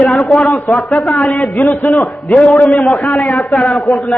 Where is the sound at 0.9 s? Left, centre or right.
Centre.